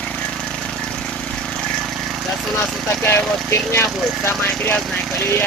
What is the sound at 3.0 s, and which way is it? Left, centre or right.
Speech, left.